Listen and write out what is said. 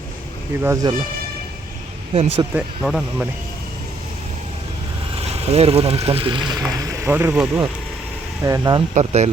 ಈ ಬಾಜೆಲ್ಲ ಅನಿಸುತ್ತೆ. ನೋಡೋಣ ಬನ್ನಿ, ಅದೇ ಇರ್ಬೋದು ಅಂದ್ಕೊತೀನಿ. ನೋಡಿರ್ಬೋದು, ನಾನು ಬರ್ತಾ ಇಲ್ಲ.